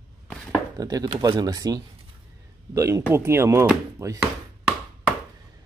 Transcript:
Tanto é que eu tô fazendo assim. Dói um pouquinho a mão, mas.